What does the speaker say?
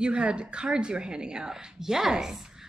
You had cards you were handing out. Yes.